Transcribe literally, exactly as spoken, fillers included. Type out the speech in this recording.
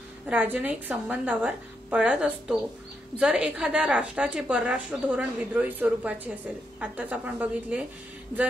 राजनयिक संबंधावर पडत असतो. जर एखाद्या राष्ट्राचे परराष्ट्र धोरण विद्रोही स्वरूपाचे असेल, आताच आपण बघितले, जर.